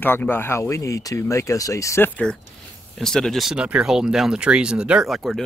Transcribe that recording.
Talking about how we need to make us a sifter instead of just sitting up here holding down the trees in the dirt like we're doing.